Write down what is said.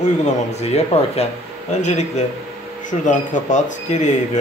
Uygulamamızı yaparken öncelikle şuradan kapat, geriye gidiyorum.